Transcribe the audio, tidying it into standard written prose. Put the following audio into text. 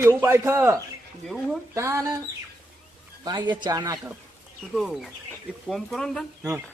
એવું બાઈક હ. એવું હે? તાન તાઈ એ ચા ના કપ. તો એક કોમ કરો ને તન. હા.